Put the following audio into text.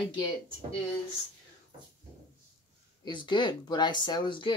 I get is good. What I sell is good.